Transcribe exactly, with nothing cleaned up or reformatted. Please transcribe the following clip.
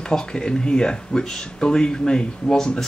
Pocket in here, which, believe me, wasn't the